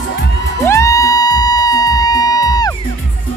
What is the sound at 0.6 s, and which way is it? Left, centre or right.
Music, centre.